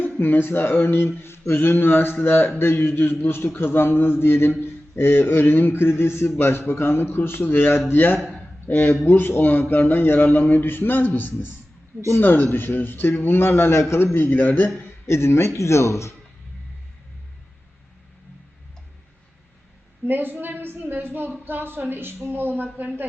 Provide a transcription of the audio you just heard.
Yok mu? Mesela örneğin özel üniversitelerde %100 burslu kazandınız diyelim. Öğrenim kredisi, başbakanlık kursu veya diğer burs olanaklarından yararlanmayı düşünmez misiniz? Bunları da düşünürüz. Tabii bunlarla alakalı bilgiler de edinmek güzel olur. Mezunlarımızın mezun olduktan sonra iş bulma olanaklarını da